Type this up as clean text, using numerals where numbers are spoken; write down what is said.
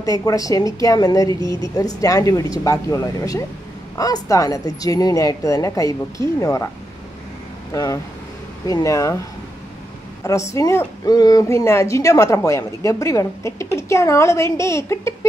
കൂടെ ക്ഷമിക്കാം എന്നൊരു രീതി, ഒരു സ്റ്റാൻഡ് പിടിച്ച് ബാക്കിയുള്ളവർ. പക്ഷേ ആ സ്ഥാനത്ത് ജെന്യൂനായിട്ട് തന്നെ കൈപൊക്കി നോറ. പിന്നെ റസ്വിന് പിന്നെ ജിൻഡോ മാത്രം പോയാൽ മതി, ഗബ്രി വേണം, കെട്ടിപ്പിടിക്കാൻ ആൾ വേണ്ടേ,.